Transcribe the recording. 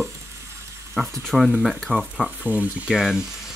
After trying the Metcalfe platforms again,